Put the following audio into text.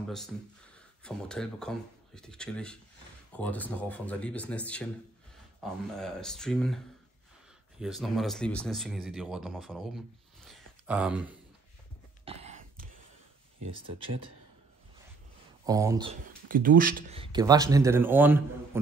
Zahnbürsten vom Hotel bekommen. Richtig chillig. Rohat ist noch auf unser Liebesnestchen am Streamen. Hier ist nochmal das Liebesnestchen. Hier seht ihr Rohat nochmal von oben. Hier ist der Chat. Und geduscht, gewaschen hinter den Ohren.